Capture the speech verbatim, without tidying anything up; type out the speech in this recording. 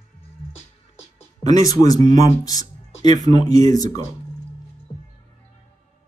And this was months, if not years ago.